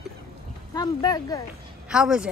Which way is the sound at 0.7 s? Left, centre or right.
Centre.